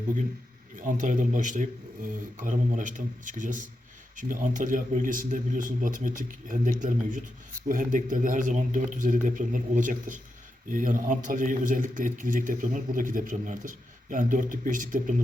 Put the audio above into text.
Bugün Antalya'dan başlayıp Kahramanmaraş'tan çıkacağız. Şimdi Antalya bölgesinde biliyorsunuz batimetrik hendekler mevcut. Bu hendeklerde her zaman 4 üzeri depremler olacaktır. Yani Antalya'yı özellikle etkileyecek depremler buradaki depremlerdir. Yani 4'lük 5'lik depremler.